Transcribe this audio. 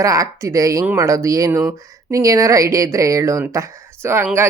ಆಗ್ತಿದೆ, ಹೆಂಗೆ ಮಾಡೋದು, ಏನು, ನಿಂಗೆ ಏನಾರು ಐಡಿಯಾ ಇದ್ದರೆ ಹೇಳು ಅಂತ. ಸೊ ಹಂಗಾಗಿ.